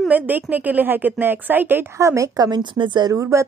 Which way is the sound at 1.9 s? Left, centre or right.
Right.